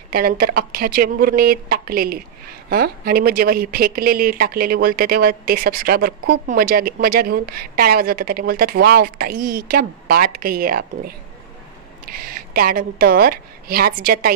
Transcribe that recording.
त्यानंतर अख्ख्या चेंबूरने टाकलेली. हां, आणि मग जेव्हा ही फेकलेली टाकलेली बोलते तेव्हा ते सबस्क्रायबर खूप मजा मजा घेऊन टाळ्या वाजवतात आणि बोलतात, "वाव ताई, क्या बात कही है आपने." त्यानंतर ह्याच ज्या ताई.